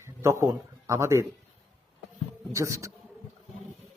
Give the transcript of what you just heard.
তখন আমাদের জাস্ট।